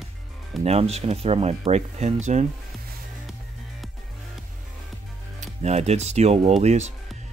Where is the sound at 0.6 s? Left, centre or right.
Right.